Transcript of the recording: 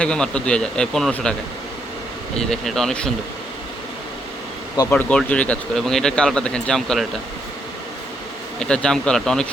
থাকবে মাত্র 2000, 1500 টাকায়। এই যে দেখেন, এটা অনেক সুন্দর কপার গোল্ড জরি কাজ করে এবং এটার কালারটা দেখেন, জাম কালার, এটা জাম কালারটা অনেক।